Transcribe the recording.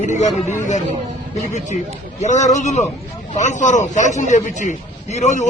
ED గారిని, DE గారిని పిలిపించి 20 రోజుల్లో ట్రాన్స్ఫారం శాంక్షన్ చేపించి ఈ రోజు.